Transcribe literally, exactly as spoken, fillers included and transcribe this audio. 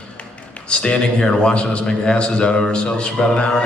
Standing here and watching us make asses out of ourselves for about an hour.